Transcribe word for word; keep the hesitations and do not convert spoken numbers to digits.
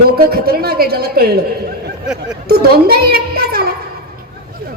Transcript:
डोकं खतरनाक आहे ज्याला कळलं. तू दोनदाही एकटाच आला.